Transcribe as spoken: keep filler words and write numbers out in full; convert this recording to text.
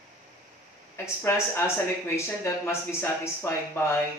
Expressed as an equation that must be satisfied by